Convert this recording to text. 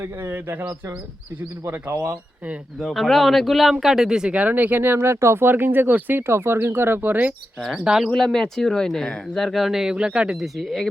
দেখা যাচ্ছে কিছুদিন পরে খাওয়া। হ্যাঁ, আমরা অনেকগুলো আম কাটে দিছি, কারণ এখানে আমরা টপ ওয়ার্কিং যে করছি, টপ ওয়ার্কিং করার পরে ডালগুলা ম্যাচিউর হয় নাই, যার কারণে এগুলা কাটে দিছি।